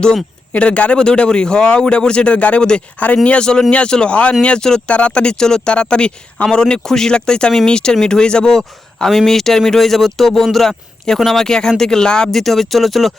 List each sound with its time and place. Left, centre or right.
0.5 s a man's voice: left
12.3 s speech: centre